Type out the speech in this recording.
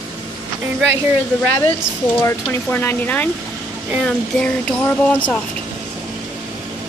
And right here are the rabbits for $24.99, and they're adorable and soft.